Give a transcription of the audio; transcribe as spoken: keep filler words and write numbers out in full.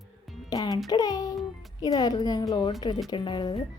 Tan ടടേങ്. ഇതായിരുന്നു ഞങ്ങൾ order ചെയ്തിട്ടുണ്ടായിരുന്നത്.